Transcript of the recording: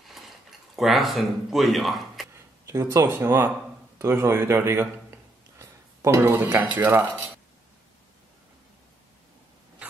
果然很过瘾啊！这个造型啊，多少有点这个蹦肉的感觉了。